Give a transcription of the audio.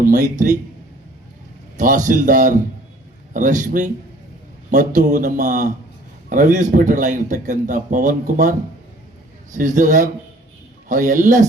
ಮೈತ್ರಿ, ತಹಸೀಲ್ದಾರ್ ರಶ್ಮಿ ಮತ್ತು ನಮ್ಮ ರೆವಿನ್ಯೂ ಇನ್ಸ್ಪೆಕ್ಟರ್ಗಳಾಗಿರ್ತಕ್ಕಂಥ ಪವನ್ ಕುಮಾರ್, ಸಿಜ್ದಾರ್ ಹಾಗೂ ಎಲ್ಲ.